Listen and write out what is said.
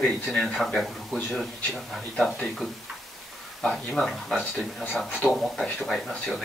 で1年360日が成り立っていく。今の話で皆さんふと思った人がいますよね。